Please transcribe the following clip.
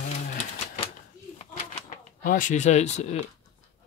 Actually, so it's.